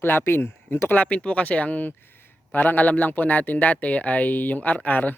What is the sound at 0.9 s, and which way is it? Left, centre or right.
Speech, left.